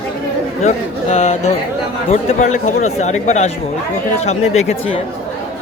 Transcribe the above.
যাই হোক, ধরতে পারলে খবর আছে, আরেকবার আসবো। ওখানে সামনে দেখেছি।